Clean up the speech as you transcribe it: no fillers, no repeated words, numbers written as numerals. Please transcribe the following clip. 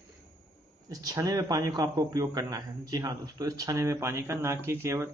इस छने हुए पानी को आपको उपयोग करना है। जी हाँ दोस्तों, इस छने हुए पानी का, ना कि केवल।